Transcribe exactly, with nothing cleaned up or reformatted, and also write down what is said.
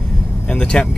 And the temp